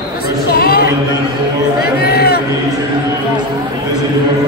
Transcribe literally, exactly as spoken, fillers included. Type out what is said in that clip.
Wrestling on mat four,